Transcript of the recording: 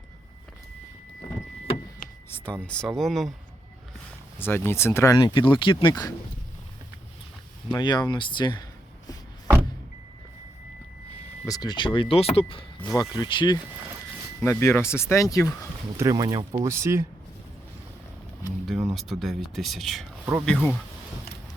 Стан салону. Задній центральний підлокітник в наявності. Безключовий доступ, два ключі, набір асистентів, утримання в полосі. 99 тисяч пробігу.